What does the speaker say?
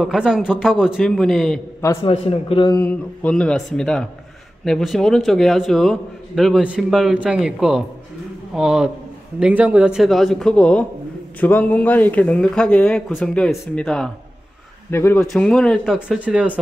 가장 좋다고 주인분이 말씀하시는 그런 원룸이 왔습니다. 네, 보시면 오른쪽에 아주 넓은 신발장이 있고, 냉장고 자체도 아주 크고 주방 공간이 이렇게 넉넉하게 구성되어 있습니다. 네, 그리고 중문을 딱 설치되어서.